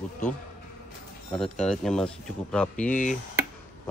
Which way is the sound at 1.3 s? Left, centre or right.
Centre.